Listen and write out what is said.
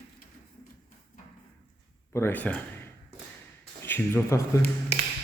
Bura isə ikinci otaqdır.